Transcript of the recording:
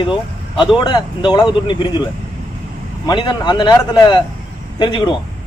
அதோட இந்த உலகத்தோடு நீ பிரிஞ்சிருவ. மனிதன் அந்த நேரத்தில் தெரிஞ்சுக்கிடுவான்.